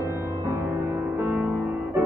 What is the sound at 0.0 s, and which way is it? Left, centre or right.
Music, right.